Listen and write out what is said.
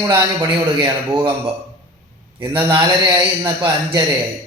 കൂടെ ആഞ്ഞ് പണി കൊടുക്കുകയാണ് ഭൂകമ്പം. ഇന്ന് 4:30 ഇന്നിപ്പോൾ 5:30.